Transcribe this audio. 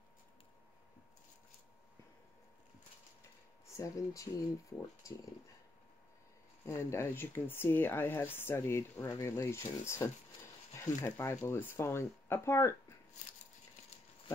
17:14. And as you can see, I have studied Revelations. My Bible is falling apart.